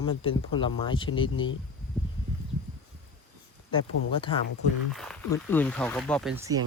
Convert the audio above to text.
มันเป็นผลไม้ชนิดนี้ แต่ผมก็ถามคนอื่นๆเขาก็บอกเป็นเสียง